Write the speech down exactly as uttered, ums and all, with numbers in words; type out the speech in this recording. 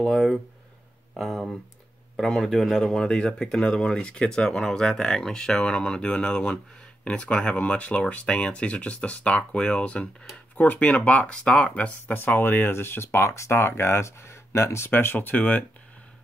Low. Um, but I'm gonna do another one of these. I picked another one of these kits up when I was at the Acme show, and I'm gonna do another one, and it's gonna have a much lower stance. These are just the stock wheels, and of course, being a box stock, that's that's all it is. It's just box stock, guys. Nothing special to it.